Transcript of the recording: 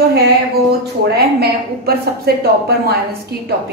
जो है वो छोड़ा है, मैं ऊपर सबसे टॉप पर मायोनीज की टॉपिंग।